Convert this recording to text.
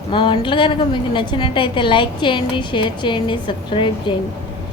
మా వంటలు కనుక మీకు నచ్చినట్టయితే లైక్ చేయండి, షేర్ చేయండి, సబ్స్క్రైబ్ చేయండి.